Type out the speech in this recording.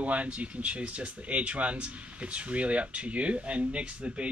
Ones, you can choose just the edge ones. It's really up to you. And next to the bed